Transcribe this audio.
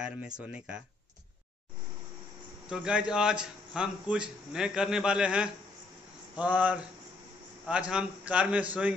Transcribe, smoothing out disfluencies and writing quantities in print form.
Car में सोने का। तो गाइज आज हम कुछ नहीं करने वाले हैं और आज हम कार में सोएंगे।